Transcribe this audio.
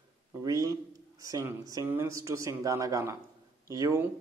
We sing, sing means to sing, गाना गाना। You.